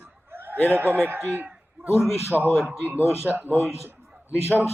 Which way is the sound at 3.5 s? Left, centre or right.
Left.